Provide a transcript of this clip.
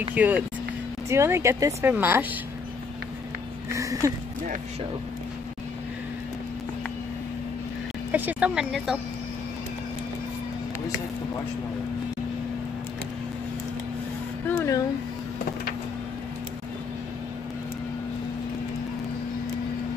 Cute. Do you want to get this for Mash? Yeah, sure. It's just so nizzle. Where's like the marshmallow? Oh no.